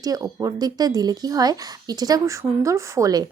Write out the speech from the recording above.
ওপর দিকটা দিলে কি হয়, পিঠেটা খুব সুন্দর ফোলে।